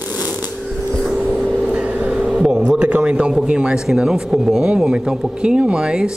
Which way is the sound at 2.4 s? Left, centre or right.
Centre.